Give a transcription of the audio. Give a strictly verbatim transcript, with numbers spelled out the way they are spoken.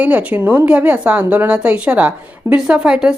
याची नोंद घ्यावी, असा आंदोलनाचा इशारा बिरसा फायटर्स.